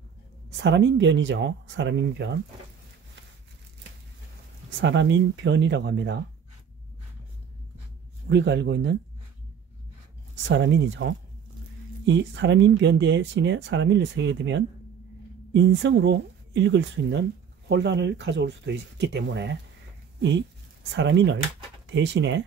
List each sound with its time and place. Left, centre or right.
0.6 s speech: right
4.8 s speech: right
8.3 s speech: right
10.5 s speech: right
20.9 s speech: right